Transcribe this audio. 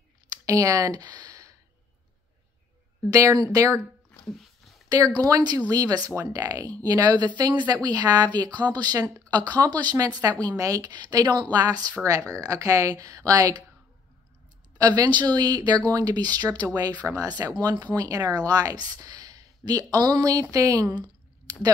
And they're going to leave us one day. You know, the things that we have, the accomplishments that we make, they don't last forever, okay? Like, eventually they're going to be stripped away from us at one point in our lives. The only thing that